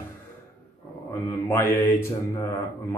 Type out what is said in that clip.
On my age and on